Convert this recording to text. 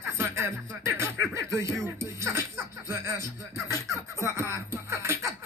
The M, the U, the S, the I.